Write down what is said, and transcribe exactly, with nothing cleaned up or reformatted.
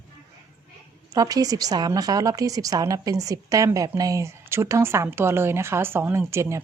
รอบที่ สิบสาม นะคะ รอบที่ สิบสามนะเป็น สิบ แต้มแบบในชุดทั้ง สาม ตัวเลยนะคะ สอง หนึ่ง เจ็ด เนี่ย